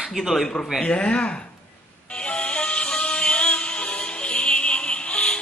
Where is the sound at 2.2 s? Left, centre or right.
Left.